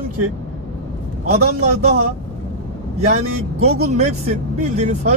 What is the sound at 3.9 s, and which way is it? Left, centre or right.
Speech, right.